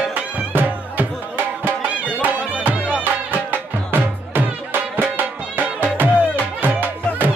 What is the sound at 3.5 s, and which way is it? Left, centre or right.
Music, right.